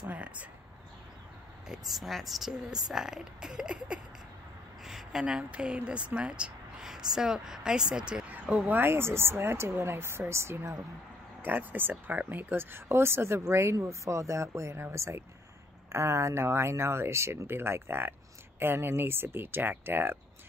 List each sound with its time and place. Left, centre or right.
0.1 s speech: right
1.7 s speech: centre
4.8 s a sound: centre
5.2 s speech: centre
8.3 s speech: right
11.4 s speech: right